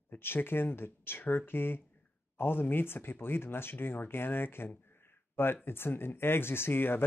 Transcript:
The chicken, the turkey, all the meats that people eat, unless you're doing organic. But it's in eggs, you see.